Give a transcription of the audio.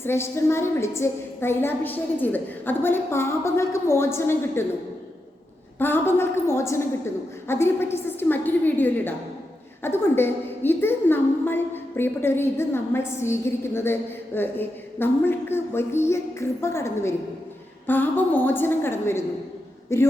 ശ്രേഷ്ഠന്മാരെ വിളിച്ച് തൈലാഭിഷേകം ചെയ്ത്, അതുപോലെ പാപങ്ങൾക്ക് മോചനം കിട്ടുന്നു, പാപങ്ങൾക്ക് മോചനം കിട്ടുന്നു. അതിനെപ്പറ്റി സിസ്റ്റർ മറ്റൊരു വീഡിയോയിലിടാം. അതുകൊണ്ട് ഇത് നമ്മൾ പ്രിയപ്പെട്ടവരെ, ഇത് നമ്മൾ സ്വീകരിക്കുന്നത് നമ്മൾക്ക് വലിയ കൃപ കടന്നു വരും, പാപമോചനം കടന്നു വരുന്നു.